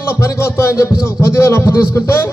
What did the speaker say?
పనికి వస్తాయని చెప్పేసి ఒక 10,000 అప్పు తీసుకుంటే.